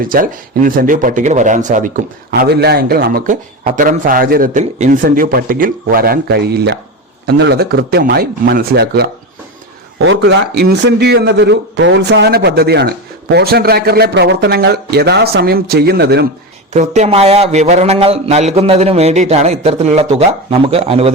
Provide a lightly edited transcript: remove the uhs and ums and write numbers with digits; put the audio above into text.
Incentive പട്ടികയിൽ വരാൻ സാധിക്കും. അതില്ല എങ്കിൽ നമുക്ക് അത്തരം സാഹചര്യത്തിൽ ഇൻസെന്റീവ് പട്ടികയിൽ വരാൻ കഴിയില്ല എന്നുള്ളത് കൃത്യമായി മനസ്സിലാക്കുക. ഓർക്കുക, ഇൻസെന്റീവ് എന്നതൊരു പ്രോത്സാഹന പദ്ധതിയാണ്. പോഷൻ ട്രാക്കറിലെ പ്രവർത്തനങ്ങൾ യഥാസമയം ചെയ്യുന്നതിനും കൃത്യമായ വിവരണങ്ങൾ നൽകുന്നതിനും വേണ്ടിയിട്ടാണ് ഇത്തരത്തിലുള്ള തുക നമുക്ക്.